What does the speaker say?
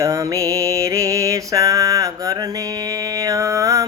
તમે રે સાગરને.